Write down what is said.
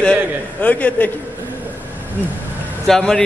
Okay, thank you. So আমার।